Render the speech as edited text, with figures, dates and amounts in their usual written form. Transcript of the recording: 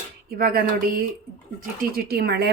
ಇವಾಗ ನೋಡಿ, ಜಿಟಿ ಜಿಟಿ ಮಳೆ.